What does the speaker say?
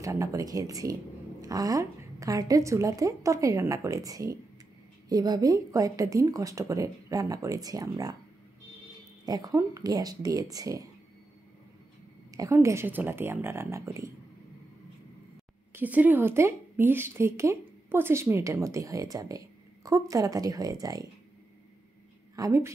রান্না করে খেয়েছি, আর কাঠের চুলাতে তরকারি রান্না করেছি। এভাবেই কয়েকটা দিন কষ্ট করে রান্না করেছি আমরা। এখন গ্যাস দিয়েছে, এখন গ্যাসের চুলাতেই আমরা রান্না করি। খিচুড়ি হতে 20 থেকে 25 মিনিটের মধ্যেই হয়ে যাবে, খুব তাড়াতাড়ি হয়ে যায়। আমি।